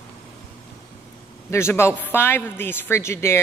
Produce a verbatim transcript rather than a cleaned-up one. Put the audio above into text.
There's about five of these Frigidaire.